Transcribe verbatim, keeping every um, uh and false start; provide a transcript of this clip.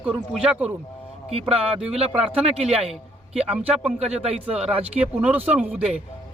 करून, पूजा करून की प्रा देवीला प्रार्थना केली आहे की आमच्या पंकजाताईचं राजकीय पुनर्वसन होऊ दे.